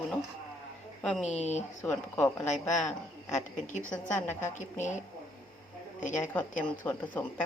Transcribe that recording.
เนาะ ว่ามีส่วนประกอบอะไรบ้าง อาจจะเป็นคลิปสั้นๆนะคะ คลิปนี้ เดี๋ยวยายขอเตรียมส่วนผสมแป๊บ